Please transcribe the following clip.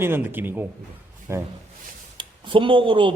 느낌이고, 네. 손목으로.